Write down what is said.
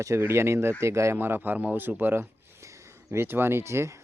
છો વિડીયાની અંદર તે ગાય અમારા ફાર્મ હાઉસ ઉપર વેચવાની છે.